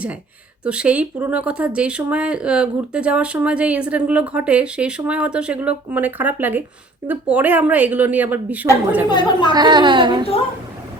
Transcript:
যায়। তো সেই পুরোনো কথা যেই সময় ঘুরতে যাওয়ার সময় যে ইনসিডেন্টগুলো ঘটে সেই সময় হয়তো সেগুলো মানে খারাপ লাগে, কিন্তু পরে আমরা এগুলো নিয়ে আবার ভীষণ মজা করি। হ্যাঁ। তো।